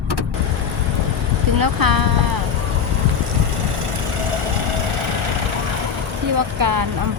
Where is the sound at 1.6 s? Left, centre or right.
Right.